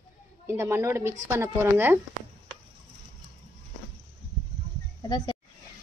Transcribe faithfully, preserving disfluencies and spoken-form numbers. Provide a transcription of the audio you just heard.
இந்த மண்ணோடு மிக்ஸ் பண்ண போகிறோங்க. அதான்.